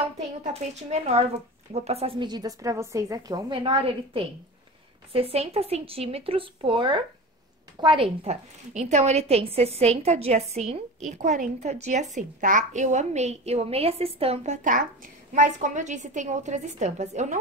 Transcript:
Então, tem o tapete menor, vou passar as medidas pra vocês aqui, ó. O menor, ele tem 60 centímetros por 40. Então, ele tem 60 de assim e 40 de assim, tá? Eu amei essa estampa, tá? Mas, como eu disse, tem outras estampas. Eu não